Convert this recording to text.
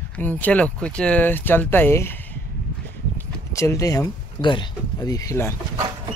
चलो, कुछ चलता है, चलते हम घर अभी फिलहाल.